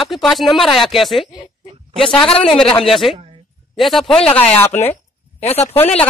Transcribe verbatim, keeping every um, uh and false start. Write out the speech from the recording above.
आपके पास नंबर आया कैसे? ये सागर में नहीं मिल रहा हम जैसे जैसा फोन लगाया आपने, ऐसा फोन नहीं लगा।